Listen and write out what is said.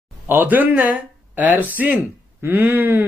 Adın ne? Ersin.